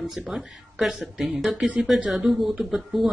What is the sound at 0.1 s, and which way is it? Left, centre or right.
Speech, centre.